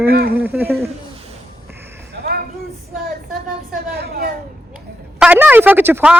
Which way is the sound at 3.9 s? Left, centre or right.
Right.